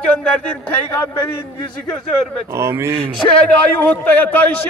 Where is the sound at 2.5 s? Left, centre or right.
Right.